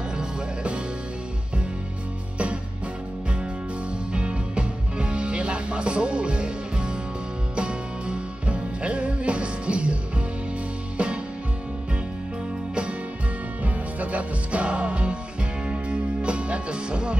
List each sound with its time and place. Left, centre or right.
2.3 s music: right
4.1 s music: right
13.9 s music: right